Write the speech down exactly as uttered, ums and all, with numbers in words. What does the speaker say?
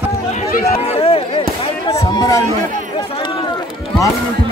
సంబరాల్లో పాల్గొంటున్న.